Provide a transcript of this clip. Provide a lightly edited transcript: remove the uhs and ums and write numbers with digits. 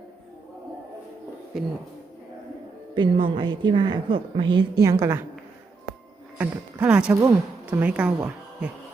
เป็นหมองไอ้ที่ว่าไอ้พวกมเหอิหยังก็ล่ะ อันพระราชวงศ์สมัยเก่าบ่เนี่ย